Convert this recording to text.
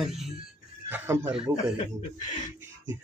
हम मरबो करी।